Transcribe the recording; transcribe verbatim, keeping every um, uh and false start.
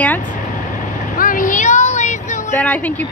Mommy, he always the Then I think you